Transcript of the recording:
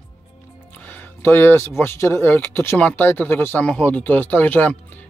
Kto jest właściciel, kto trzyma title tego samochodu. To jest tak, że